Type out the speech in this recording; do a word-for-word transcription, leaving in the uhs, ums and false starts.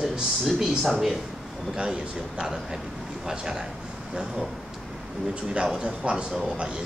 这个石壁上面，我们刚刚也是用大的排笔笔画下来，然后你们注意到我在画的时候，我把颜。